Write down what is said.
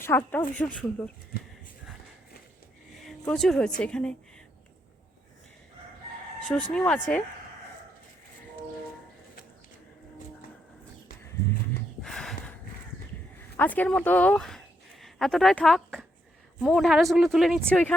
স্বাদটাও ভীষণ সুন্দর, প্রচুর হয়েছে এখানে। শুশনিও আছে। আজকের মতো এতটাই থাক। মৌ ঢ্যাঁড়সগুলো তুলে নিচ্ছে ওইখানে।